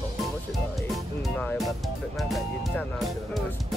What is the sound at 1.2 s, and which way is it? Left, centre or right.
Speech, centre.